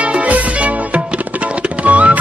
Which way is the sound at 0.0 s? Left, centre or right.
Right.